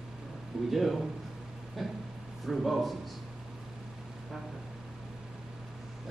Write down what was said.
We do, through BOCES. Okay.